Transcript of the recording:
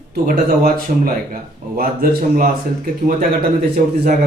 तो गटाचा वाद शमला आहे का? वाद जर शमला असेल का किंवा त्या गटाने त्याच्यावरती जागा